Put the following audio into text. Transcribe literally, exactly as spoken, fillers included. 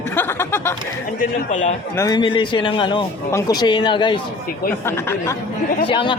Andyan lang pala. Namimili siya ng ano, pangkusina, guys. Si Koy, andyan eh. Siya nga.